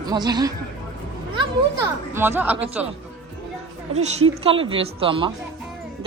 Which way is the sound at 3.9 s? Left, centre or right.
Right.